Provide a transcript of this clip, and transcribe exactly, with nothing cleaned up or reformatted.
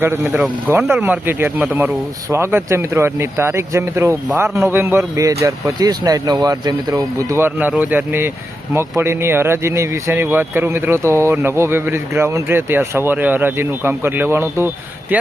ખેડૂત મિત્રો, ગોંડલ માર્કેટ યાર્ડમાં તમારું સ્વાગત છે. મિત્રો, આજની તારીખ છે મિત્રો બાર નવેમ્બર બે હજાર પચીસના આજનો વાર છે મિત્રો બુધવારના રોજ. આજની મગફળીની હરાજીની વિશેની વાત કરું મિત્રો, તો નવો વેબ્રિજ ગ્રાઉન્ડ છે, ત્યાં સવારે હરાજીનું કામકાજ લેવાનું હતું. ત્યાં.